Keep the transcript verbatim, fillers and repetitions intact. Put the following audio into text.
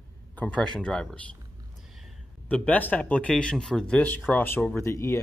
compression drivers. The best application for this crossover, the E